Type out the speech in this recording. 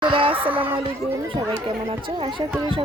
আসসালামু আলাইকুম, সবাই কেমন আছো? আশা করি।